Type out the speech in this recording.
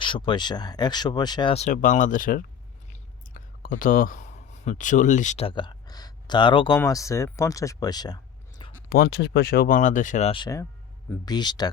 100 পয়সা, 100 পয়সা আছে বাংলাদেশের কত? 40 টাকা। তারও কম আছে 50 পয়সা, 50 পয়সাও বাংলাদেশের আসে 20 টাকা।